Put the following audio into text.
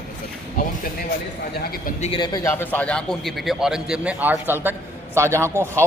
अब हम चलने वाले शाहजहां के बंदी गृह पे, जहाँ पे शाहजहां को उनके बेटे औरंगजेब ने 8 साल तक शाहजहां को।